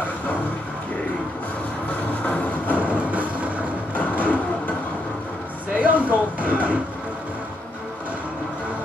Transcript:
Say uncle.